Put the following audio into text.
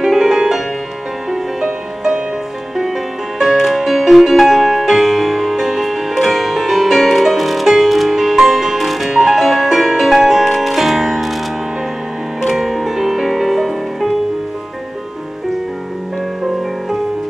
(no speech)